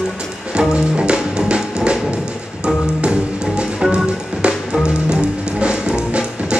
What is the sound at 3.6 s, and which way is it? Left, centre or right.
Music, centre.